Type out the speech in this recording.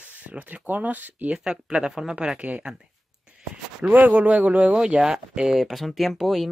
Los tres conos y esta plataforma para que ande. Luego, ya pasó un tiempo y